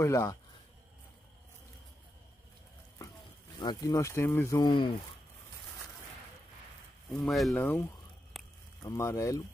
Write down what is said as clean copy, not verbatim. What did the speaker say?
Lá. Aqui nós temos um melão amarelo.